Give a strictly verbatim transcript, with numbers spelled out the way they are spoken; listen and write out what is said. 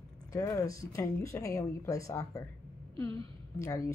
Cause you can't use your hand when you play soccer. Mm. You gotta use.